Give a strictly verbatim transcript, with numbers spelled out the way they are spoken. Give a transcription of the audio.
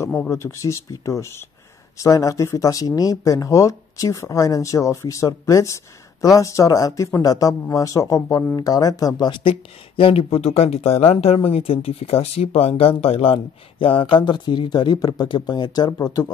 Memproduksi Speedos. Selain aktivitas ini, Ben Holt, Chief Financial Officer Blades, telah secara aktif mendata pemasok komponen karet dan plastik yang dibutuhkan di Thailand dan mengidentifikasi pelanggan Thailand yang akan terdiri dari berbagai pengecer produk.